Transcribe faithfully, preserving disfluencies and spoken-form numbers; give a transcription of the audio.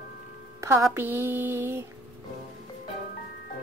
Poppy.